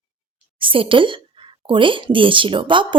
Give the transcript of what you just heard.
Settle করে দিয়েছিল বা।